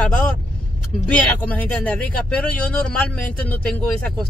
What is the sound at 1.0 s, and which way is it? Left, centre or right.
Speech, centre.